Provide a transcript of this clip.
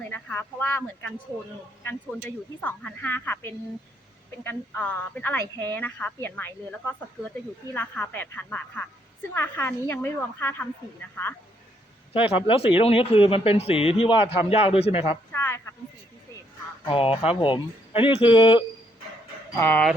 เลยนะคะ เพราะว่าเหมือนกันชนจะอยู่ที่ 2,500 ค่ะ เป็นอะไหล่แท้นะคะ เปลี่ยนใหม่เลย แล้วก็สเกิร์ตจะอยู่ที่ราคา 8,000 บาทค่ะ ซึ่งราคานี้ยังไม่รวมค่าทำสีนะคะ ใช่ครับ แล้วสีตรงนี้คือมันเป็นสีที่ว่าทำยากด้วยใช่ไหมครับ ใช่ค่ะ เป็นสีพิเศษค่ะ อ๋อครับผม อันนี้คือ